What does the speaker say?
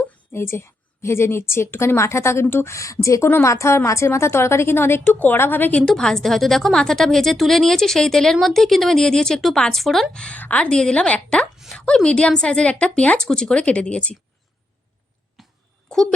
এই যে ভেজে নিচ্ছি একটুখানি মাথাটা, কিন্তু যে কোনো মাছের মাথা তরকারি কিন্তু আমাদের একটু কড়াভাবে কিন্তু ভাজতে হয়। তো দেখো মাথাটা ভেজে তুলে নিয়েছি, সেই তেলের মধ্যেই কিন্তু আমি দিয়ে দিয়েছি একটু পাঁচফোড়ন, আর দিয়ে দিলাম একটা ওই মিডিয়াম সাইজের একটা পেঁয়াজ কুচি করে কেটে দিয়েছি। খুব।